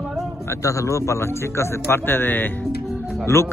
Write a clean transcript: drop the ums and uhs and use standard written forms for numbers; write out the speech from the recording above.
Ahí está, saludo para las chicas de parte de Lucas.